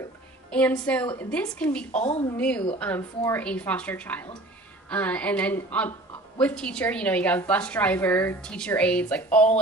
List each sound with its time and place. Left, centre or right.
0.5 s a woman's voice: centre
1.9 s speech: left
2.3 s a woman's voice: centre